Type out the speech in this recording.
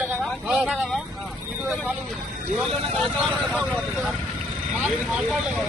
కదా.